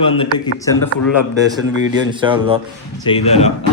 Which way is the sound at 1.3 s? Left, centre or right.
Centre.